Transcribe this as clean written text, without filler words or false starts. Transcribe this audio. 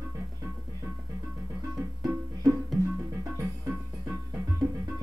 (no speech)